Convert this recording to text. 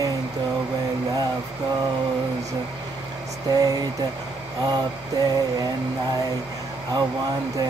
The way love goes. Stayed up day and night. I wonder.